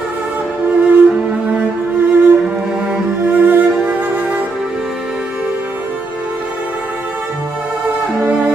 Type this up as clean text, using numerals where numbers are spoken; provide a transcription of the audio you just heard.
(no speech)